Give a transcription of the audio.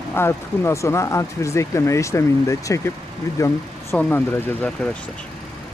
Artık bundan sonra antifriz ekleme işlemini de çekip videomu sonlandıracağız arkadaşlar.